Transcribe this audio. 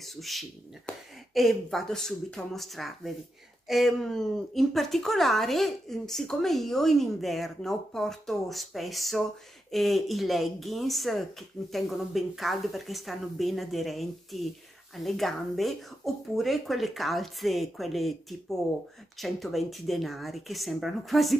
Su Shein e vado subito a mostrarveli. In particolare, siccome io in inverno porto spesso i leggings che mi tengono ben caldo perché stanno ben aderenti alle gambe, oppure quelle calze, quelle tipo 120 denari che sembrano quasi